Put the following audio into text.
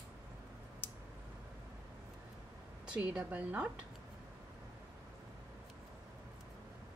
3 double knot.